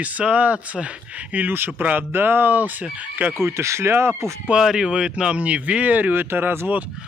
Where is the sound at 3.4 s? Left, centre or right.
Right.